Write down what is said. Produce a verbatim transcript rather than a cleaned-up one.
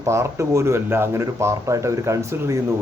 Part പോലും അല്ല, അങ്ങനെ ഒരു പാർട്ടായിട്ട് അവർ കൺസിഡർ ചെയ്യുന്നു.